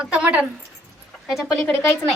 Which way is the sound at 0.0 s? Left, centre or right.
Centre.